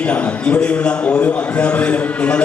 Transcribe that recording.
ഇവിടെയുള്ള ഓരോ അധ്യാപകരും നിങ്ങളുടെ.